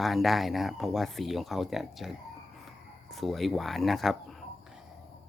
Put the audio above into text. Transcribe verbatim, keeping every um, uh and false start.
บ้านได้นะครับเพราะว่าสีของเขาจะจะ สวยหวานนะครับ